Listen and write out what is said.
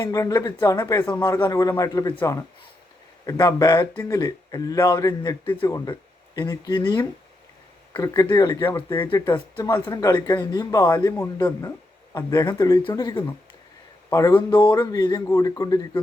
ഇംഗ്ലണ്ടിലെ പിച്ചാണ്, പേസർമാർക്ക് അനുകൂലമായിട്ടുള്ള പിച്ചാണ്. എന്നാൽ ബാറ്റിങ്ങിൽ എല്ലാവരും ഞെട്ടിച്ചുകൊണ്ട് എനിക്കിനിയും ക്രിക്കറ്റ് കളിക്കാൻ, പ്രത്യേകിച്ച് ടെസ്റ്റ് മത്സരം കളിക്കാൻ ഇനിയും ബാല്യമുണ്ടെന്ന് അദ്ദേഹം തെളിയിച്ചുകൊണ്ടിരിക്കുന്നു. പഴകുന്തോറും വീര്യം കൂടിക്കൊണ്ടിരിക്കുന്നു.